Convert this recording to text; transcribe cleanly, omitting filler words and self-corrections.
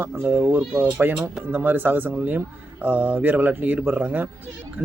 அந்த ஒவ்வொரு பையனும் இந்த மாதிரி சாகசங்கள்லையும் வீர விளையாட்டுலையும் ஈடுபடுறாங்க.